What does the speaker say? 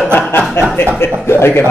Hay que